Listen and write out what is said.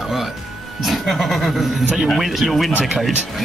All right. Is that your winter coat?